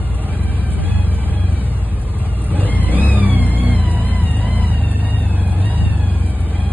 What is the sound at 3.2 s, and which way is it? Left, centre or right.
Music, right.